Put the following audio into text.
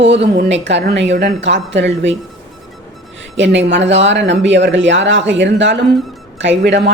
எப்போதும் உன்னை கருணையுடன் காத்தருள்வேன். என்னை மனதார நம்பியவர்கள் யாராக இருந்தாலும் கைவிட.